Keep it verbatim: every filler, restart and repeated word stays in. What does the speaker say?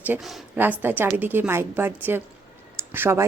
রাস্তায় চারিদিকে মাইক বাজছে, সবাই।